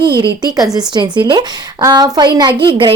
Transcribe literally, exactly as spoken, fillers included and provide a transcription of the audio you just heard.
ಈ ರೀತಿ ಕನ್ಸಿಸ್ಟೆನ್ಸಿಲಿ ಫೈನ್ ಆಗಿ ಗ್ರೈಂಡ್.